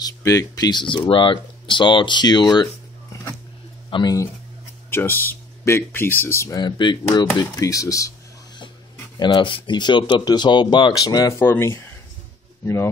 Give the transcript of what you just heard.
It's big pieces of rock. It's all cured. I mean, just big pieces, man. Big, real big pieces. And he filled up this whole box, man, for me.